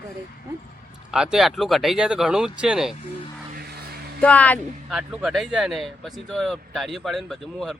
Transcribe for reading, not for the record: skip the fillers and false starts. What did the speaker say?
કરે હે? આ તો આટલું ઘટાઈ જાય તો ઘણું જ છે ને. તો આ આટલું ઘટાઈ જાય ને પછી તો ટાળીએ પાડીને બધું હું.